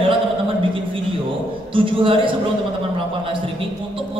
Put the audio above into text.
Adalah teman-teman bikin video 7 hari sebelum teman-teman melakukan live streaming untuk